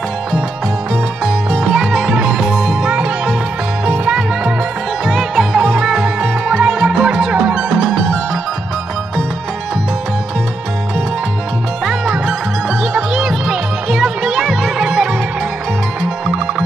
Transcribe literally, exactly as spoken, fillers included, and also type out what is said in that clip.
Ya no llores, Alex, Santos y Joel Llactahuamán por Ayacucho. Vamos, Huguito Quispe y los brillantes del Perú.